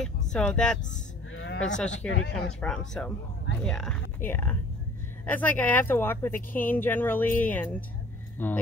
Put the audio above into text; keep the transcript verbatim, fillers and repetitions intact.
So that's where the Social Security comes from. So yeah, yeah. That's like I have to walk with a cane generally, and.